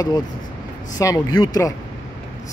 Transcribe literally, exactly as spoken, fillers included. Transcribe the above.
Od samog jutra.